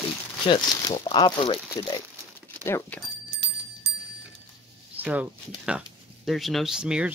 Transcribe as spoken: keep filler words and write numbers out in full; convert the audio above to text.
Just cooperate today. There we go. So, yeah, there's no smears.